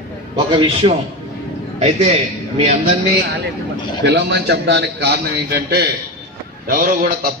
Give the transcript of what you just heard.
ఒక విషయం అయితే మీ అందరినీ పిలవమని చెప్పడానికి కారణం ఏంటంటే, ఎవరు కూడా తప్పు.